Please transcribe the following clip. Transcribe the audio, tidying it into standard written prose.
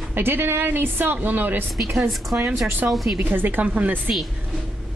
I didn't add any salt, you'll notice, because clams are salty because they come from the sea.